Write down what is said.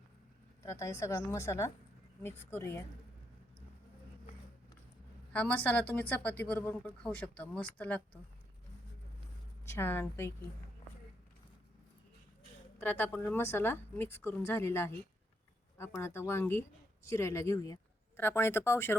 तर आता हे सगळा मसाला मिक्स करूया. हा मसाला तुम्ही चपातीबरोबर पण खाऊ शकता, मस्त लागतो छानपैकी. तर आता आपण मसाला मिक्स करून झालेला आहे. आपण आता वांगी चिरायला घेऊया. तर आपण इथं पावशेर.